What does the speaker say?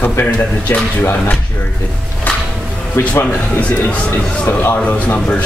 Comparing that to Gentoo, I'm not sure which one are those numbers.